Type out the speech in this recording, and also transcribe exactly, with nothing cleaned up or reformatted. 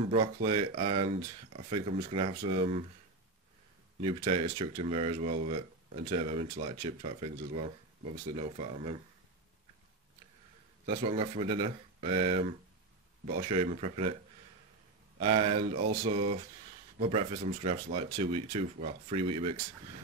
Broccoli, and I think I'm just gonna have some new potatoes chucked in there as well with it, and turn them into like chip type things as well. Obviously no fat on them. That's what I'm going for my dinner, um, but I'll show you me prepping it. And also my breakfast, I'm just gonna have some like two week, two well three Weetabix.